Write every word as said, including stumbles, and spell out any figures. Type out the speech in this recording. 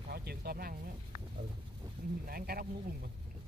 Thảo chiều tôm nó ăn đó. Ừ. Nãy ăn cá đốc nuốt luôn mà.